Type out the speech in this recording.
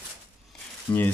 Nie.